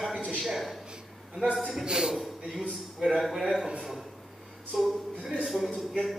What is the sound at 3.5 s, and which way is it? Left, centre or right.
Speech, right.